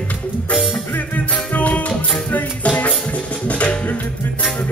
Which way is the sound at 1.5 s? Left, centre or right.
Left.